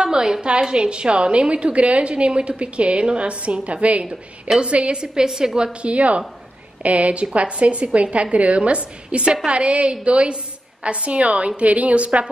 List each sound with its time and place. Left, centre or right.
0.0 s a sound: right
0.4 s a woman's voice: right
5.0 s a woman's voice: right
5.7 s a woman's voice: right